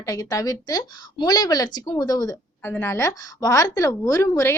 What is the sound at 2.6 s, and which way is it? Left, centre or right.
A woman's voice, left.